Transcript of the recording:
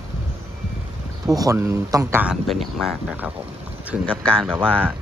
ผู้คนต้องการเป็นอย่างมากนะครับผมถึงกับการแบบว่า